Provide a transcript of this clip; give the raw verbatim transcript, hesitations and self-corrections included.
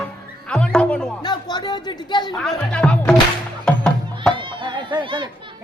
அவன் என்ன பண்ணுவான்? நான் கொடையை வச்சு டிக்கெட். ஆமாடா, வாவும். சரி சரி.